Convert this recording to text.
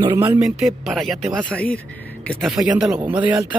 Normalmente para allá te vas a ir, que está fallando la bomba de alta.